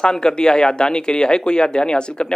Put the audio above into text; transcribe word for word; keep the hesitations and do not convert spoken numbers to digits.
आसान कर दिया है याद दहानी के लिए। है कोई याद दहानी हासिल करने?